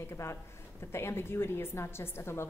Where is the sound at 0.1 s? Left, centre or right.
Left.